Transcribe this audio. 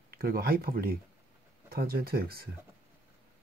그리고 hyperbolic 탄젠트 x.